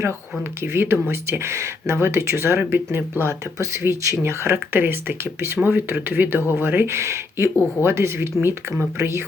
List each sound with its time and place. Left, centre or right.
0.6 s speech: right